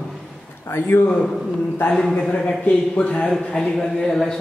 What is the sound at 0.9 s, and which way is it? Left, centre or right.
Speech, left.